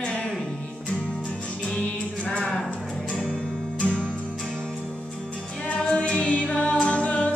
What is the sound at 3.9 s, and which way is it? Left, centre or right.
Music, centre.